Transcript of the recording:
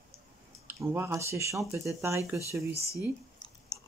On va voir asséchant, peut-être pareil que celui-ci.